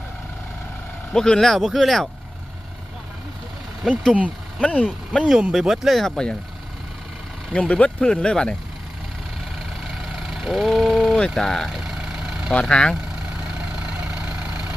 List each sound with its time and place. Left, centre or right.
1.1 s speech: centre
3.8 s speech: centre
4.6 s speech: centre
5.2 s speech: centre
7.5 s speech: centre
10.2 s vehicle: centre
12.5 s speech: centre
13.7 s vehicle: centre